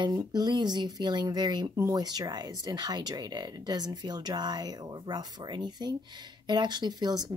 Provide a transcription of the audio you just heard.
And leaves you feeling very moisturized and hydrated. It doesn't feel dry or rough or anything. It actually feels